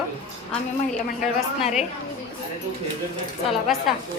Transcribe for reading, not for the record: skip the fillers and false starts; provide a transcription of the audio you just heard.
आम्ही महिला मंडळ बसणार आहे. चला बसा.